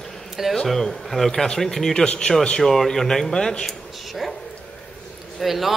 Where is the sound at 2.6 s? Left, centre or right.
Centre.